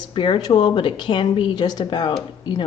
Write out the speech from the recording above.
Spiritual, but it can be just about,